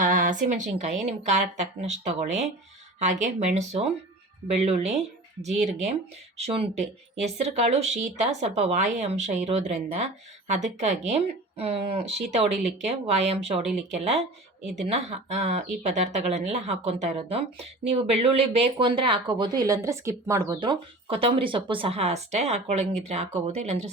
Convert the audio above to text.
ಹಸಿಮೆಣ್ಸಿನ್ಕಾಯಿ ನಿಮ್ಮ ಖಾರಕ್ಕೆ ತಕ್ಕನಷ್ಟು ತೊಗೊಳ್ಳಿ. ಹಾಗೆ ಮೆಣಸು, ಬೆಳ್ಳುಳ್ಳಿ, ಜೀರಿಗೆ, ಶುಂಠಿ. ಹೆಸ್ರು ಕಾಳು ಶೀತ ಸ್ವಲ್ಪ ವಾಯು ಅಂಶ ಇರೋದ್ರಿಂದ ಅದಕ್ಕಾಗಿ ಶೀತ ಹೊಡಿಲಿಕ್ಕೆ, ವಾಯು ಅಂಶ ಹೊಡಿಲಿಕ್ಕೆಲ್ಲ ಇದನ್ನು ಈ ಪದಾರ್ಥಗಳನ್ನೆಲ್ಲ ಹಾಕ್ಕೊತಾ ಇರೋದು. ನೀವು ಬೆಳ್ಳುಳ್ಳಿ ಬೇಕು ಅಂದರೆ ಹಾಕ್ಕೋಬೋದು, ಇಲ್ಲಾಂದರೆ ಸ್ಕಿಪ್ ಮಾಡ್ಬೋದು. ಕೊತ್ತಂಬರಿ ಸೊಪ್ಪು ಸಹ ಅಷ್ಟೇ, ಹಾಕ್ಕೊಳ್ಳೋಂಗಿದ್ರೆ ಹಾಕ್ಕೋಬೋದು, ಇಲ್ಲಾಂದರೆ.